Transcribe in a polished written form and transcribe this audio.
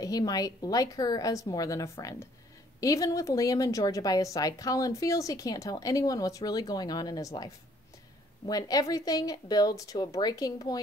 He might like her as more than a friend. Even with Liam and Georgia by his side, Colin feels he can't tell anyone what's really going on in his life. When everything builds to a breaking point,